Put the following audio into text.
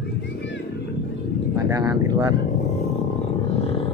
Pemandangan di luar.